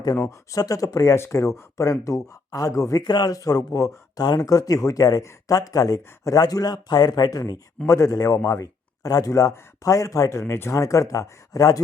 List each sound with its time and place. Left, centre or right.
0.3 s speech: left
1.1 s speech: left
3.0 s speech: left
10.4 s speech: left